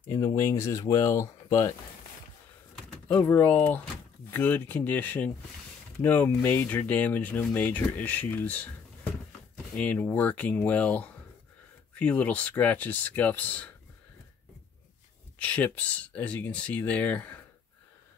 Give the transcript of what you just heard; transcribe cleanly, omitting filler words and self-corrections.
In the wings as well, but overall good condition. No major damage, no major issues, and working well. A few little scratches, scuffs, chips, as you can see there.